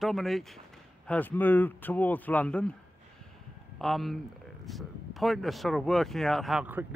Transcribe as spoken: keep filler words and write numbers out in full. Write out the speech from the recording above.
Dominique has moved towards London. Um, it's pointless sort of working out how quickly.